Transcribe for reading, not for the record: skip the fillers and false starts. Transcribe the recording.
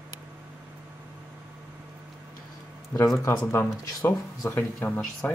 Для заказа данных часов заходите на наш сайт.